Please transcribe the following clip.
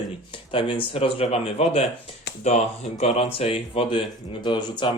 Tak więc rozgrzewamy wodę. Do gorącej wody dorzucamy.